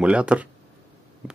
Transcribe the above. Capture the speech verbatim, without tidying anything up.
Аккумулятор.